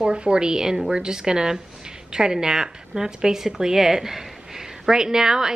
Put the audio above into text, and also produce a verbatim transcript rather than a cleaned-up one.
four forty and we're just gonna try to nap. That's basically it. Right now, I